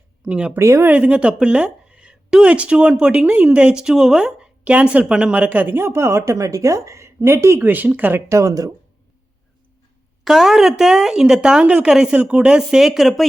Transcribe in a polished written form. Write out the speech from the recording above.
நீங்கள் அப்படியே எழுதுங்க, தப்பு இல்லை. 2H2Oன்னு போட்டிங்கன்னா இந்த H2Oவை கேன்சல் பண்ண மறக்காதீங்க. அப்போ ஆட்டோமேட்டிக்காக நெட் ஈக்குவேஷன் கரெக்டாக வந்துடும். காரத்தை இந்த தாங்கல் கரைசல் கூட சேர்க்குறப்ப.